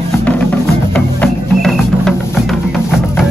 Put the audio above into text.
(no speech)